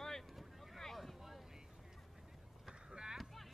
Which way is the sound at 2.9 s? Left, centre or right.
Right.